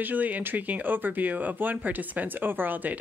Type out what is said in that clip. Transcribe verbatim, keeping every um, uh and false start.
Visually intriguing overview of one participant's overall data.